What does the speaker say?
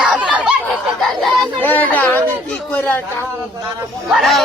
এটা আমি কি করে?